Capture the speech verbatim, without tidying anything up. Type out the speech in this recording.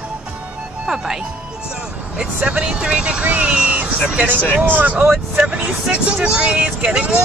Bye-bye. It's seventy-three degrees. Getting warm. Oh, it's seventy-six degrees. Getting warm.